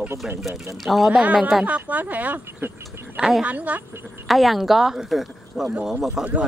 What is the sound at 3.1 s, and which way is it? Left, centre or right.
Speech, centre.